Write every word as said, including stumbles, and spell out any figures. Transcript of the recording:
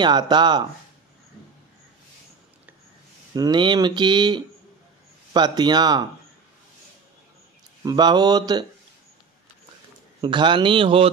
आता। नीम की पत्तियां बहुत घनी।